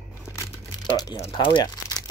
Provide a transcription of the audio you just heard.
Yangh tauv aqv.